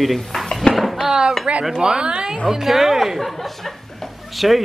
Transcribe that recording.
Eating. Red wine? Okay. You know? Shay.